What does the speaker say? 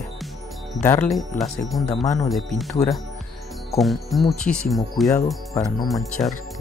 Darle la segunda mano de pintura con muchísimo cuidado para no manchar.